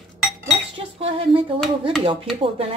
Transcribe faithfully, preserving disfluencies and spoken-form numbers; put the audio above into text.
Let's just go ahead and make a little video. People have been